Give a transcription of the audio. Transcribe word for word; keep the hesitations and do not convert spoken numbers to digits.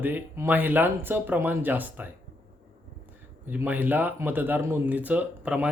महिलांचं प्रमाण जास्त आहे, म्हणजे महिला मतदार नोंदणीचं प्रमाण.